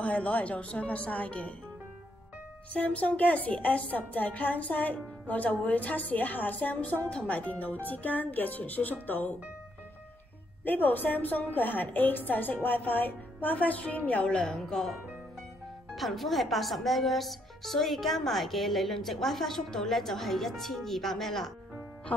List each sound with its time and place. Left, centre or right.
0.0 s music: left
2.7 s music: left
9.0 s a woman's voice: left
10.6 s a woman's voice: left
12.6 s music: left
14.4 s speech: centre